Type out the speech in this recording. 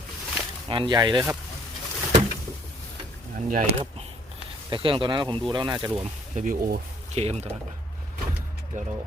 งานใหญ่เลยครับ งานใหญ่ครับ แต่เครื่องตัวนั้นผมดูแล้วน่าจะหลวม WO KM ตัวนั้น เดี๋ยวเรา